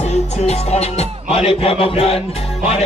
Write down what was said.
Money pay my brand. Money.